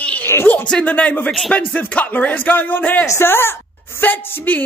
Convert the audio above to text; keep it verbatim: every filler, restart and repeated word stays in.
What in the name of expensive cutlery is going on here? Sir, fetch me.